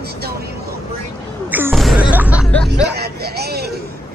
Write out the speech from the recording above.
Don't even look brand new.